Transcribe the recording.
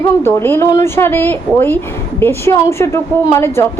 এবং দলিল অনুসারে ওই বেশি অংশটুকু মানে যত।